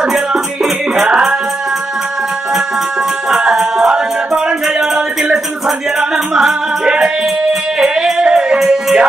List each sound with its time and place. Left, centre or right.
0.0 s music: centre
1.0 s a sound: centre
3.3 s music: centre
5.9 s music: centre